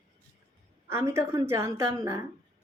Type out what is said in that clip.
আমি তখন জানতাম না।